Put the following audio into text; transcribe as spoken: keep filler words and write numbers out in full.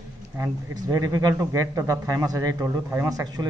And it's very difficult to get the thymus, as I told you. Thymus actually.